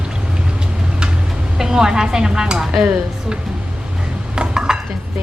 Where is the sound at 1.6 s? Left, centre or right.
Centre.